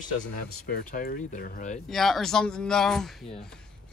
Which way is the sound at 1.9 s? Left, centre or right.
Centre.